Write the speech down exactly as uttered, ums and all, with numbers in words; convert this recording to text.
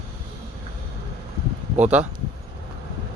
뭐다?